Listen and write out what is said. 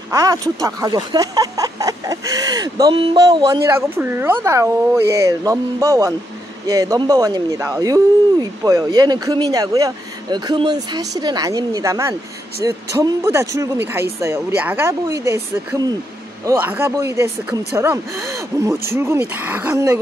아, 좋다. 가격. 넘버원이라고 불러다오. 예, 넘버원. 예, 넘버원입니다. 어휴, 이뻐요. 얘는 금이냐고요? 금은 사실은 아닙니다만 전부 다 줄금이 가 있어요. 우리 아가보이데스 금, 아가보이데스 금처럼 어머, 줄금이 다 갔네.